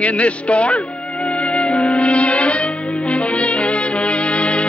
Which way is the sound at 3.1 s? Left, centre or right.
Left.